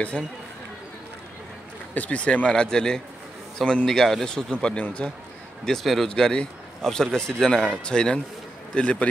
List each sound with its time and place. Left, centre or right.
0.2 s speech: centre
2.0 s a man's voice: left
3.8 s speech: centre; by 5.1 s left
5.7 s speech: centre; by 9.1 s left